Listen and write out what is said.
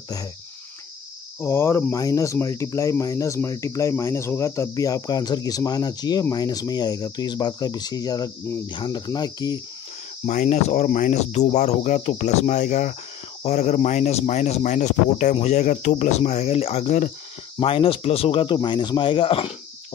है। और minus multiply minus multiply minus होगा तब भी आपका आंसर किस में आना चाहिए, माइनस में ही आएगा। तो इस बात का विशेष ध्यान रखना कि माइनस और माइनस दो बार होगा तो प्लस में आएगा, और अगर minus minus minus 4 time हो जाएगा तो प्लस में आएगा, अगर माइनस प्लस होगा तो माइनस में आएगा।